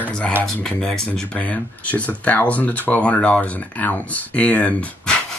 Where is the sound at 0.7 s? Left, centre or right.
Centre.